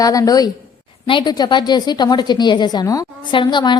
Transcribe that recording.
కాదండోయ్. Night chapati చేసి tomato chutney చేసేసాను. Sudden గా మా ఆయన.